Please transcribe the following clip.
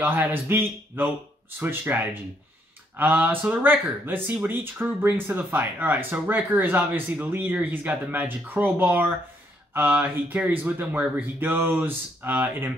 Y'all had us beat. Nope. Switch strategy. So the Wrecker. Let's see what each crew brings to the fight. All right, so Wrecker is obviously the leader. He's got the magic crowbar. He carries with him wherever he goes. It